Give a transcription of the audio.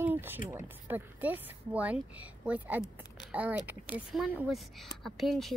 Pinchy ones, but this one was a pinchy.